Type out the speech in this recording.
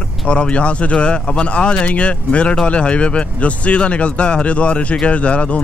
और अब यहाँ से जो है अपन आ जाएंगे मेरठ वाले हाईवे पे, जो सीधा निकलता है हरिद्वार, ऋषिकेश, देहरादून।